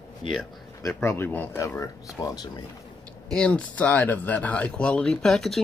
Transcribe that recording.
Yeah, they probably won't ever sponsor me. Inside of that high quality packaging,